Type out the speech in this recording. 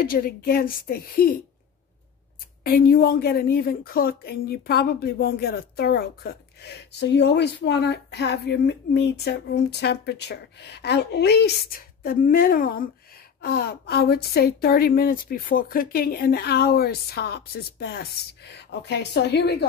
Against the heat, and you won't get an even cook, and you probably won't get a thorough cook. So you always want to have your meats at room temperature. At least the minimum, I would say 30 minutes before cooking, an hour is tops is best. Okay, so here we go.